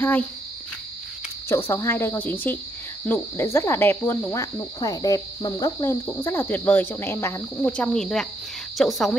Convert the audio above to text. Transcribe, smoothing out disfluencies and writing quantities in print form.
Chậu 62 đây cô chú anh chị. Nụ rất là đẹp luôn đúng không ạ? Nụ khỏe đẹp, mầm gốc lên cũng rất là tuyệt vời. Chậu này em bán cũng 100.000 thôi ạ. Chậu 60.